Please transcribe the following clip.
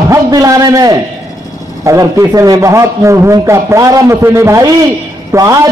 हक दिलाने में अगर किसी ने बहुत भूमिका प्रारंभ से निभाई तो आज।